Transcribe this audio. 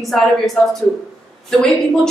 Side of yourself too. The way people